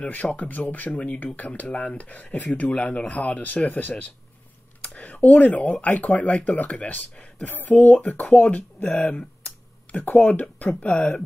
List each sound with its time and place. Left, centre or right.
0.0 s speech: left